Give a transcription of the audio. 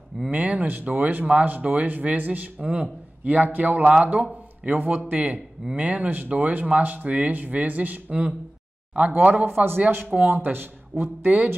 Menos 2 mais 2 vezes 1. E aqui ao lado eu vou ter menos 2 mais 3 vezes 1. Agora eu vou fazer as contas. O t de